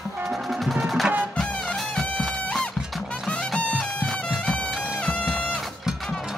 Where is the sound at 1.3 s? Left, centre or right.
Centre.